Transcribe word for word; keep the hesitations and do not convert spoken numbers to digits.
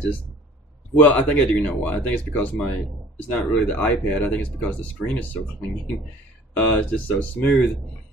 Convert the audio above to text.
Just, well, I think I do know why. I think it's because my, it's not really the iPad. I think it's because the screen is so clean. Uh, it's just so smooth.